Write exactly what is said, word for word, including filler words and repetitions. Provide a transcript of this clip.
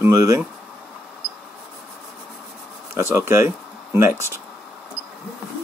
Moving. That's okay. Next.